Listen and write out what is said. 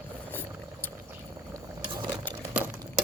(no speech)